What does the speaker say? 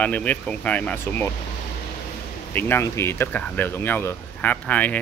Niêm yết công khai mã số 1. Tính năng thì tất cả đều giống nhau rồi, H2 hay.